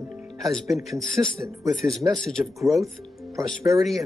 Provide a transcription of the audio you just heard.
Has been consistent with his message of growth, prosperity, and